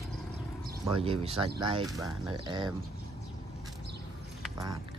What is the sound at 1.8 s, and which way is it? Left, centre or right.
Speech, centre.